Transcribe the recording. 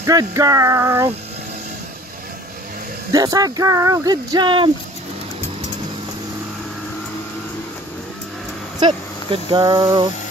Good girl. That's our girl. Good job. Sit. Good girl.